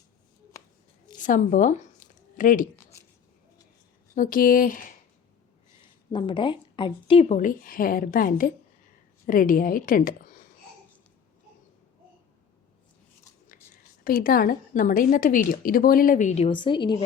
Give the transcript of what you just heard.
സംഭവം റെഡി. നോക്കിയേ, നമ്മുടെ അടിപൊളി hair band ready ആയിട്ടുണ്ട്. അപ്പോൾ ഇതാണ് നമ്മുടെ ഇന്നത്തെ വീഡിയോ. ഇതുപോലെയുള്ള വീഡിയോസ് ഇനി.